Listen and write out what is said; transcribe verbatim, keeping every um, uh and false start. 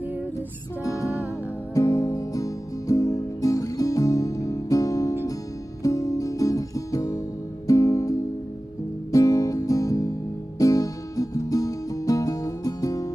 You to start.